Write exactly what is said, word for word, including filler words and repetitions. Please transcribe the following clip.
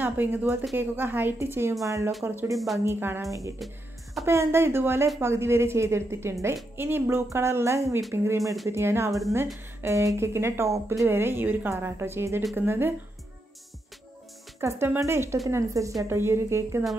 അപ്പോൾ ഇതുപോലത്തെ കേക്കൊക്കെ ഹൈറ്റ് ചെയ്യുമ്പോഴാണല്ലോ കുറച്ചുകൂടി ഭംഗി കാണാൻ വേണ്ടിയിട്ട്. അപ്പോൾ എന്താ ഇതുപോലെ പകുതി വരെ ചെയ്തെടുത്തിട്ടുണ്ട്. ഇനി ബ്ലൂ കളറുള്ള വിപ്പിംഗ് ക്രീം എടുത്തിട്ട് ഞാൻ അവിടുന്ന് കേക്കിന്റെ ടോപ്പിൽ വരെ ഈ ഒരു കളറാട്ടോ ചെയ്തെടുക്കുന്നത്. കസ്റ്റമറുടെ ഇഷ്ടത്തിനനുസരിച്ചാട്ടോ ഈ ഒരു കേക്ക് നമ്മൾ.